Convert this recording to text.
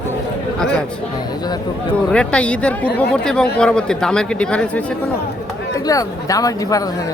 আচ্ছা আচ্ছা। হ্যাঁ, এই জন্য একটু। তো রেটটা ঈদের পূর্ববর্তী এবং পরবর্তী দামের কি ডিফারেন্স হয়েছে কোনো? এগুলা দামের ডিফারেন্স।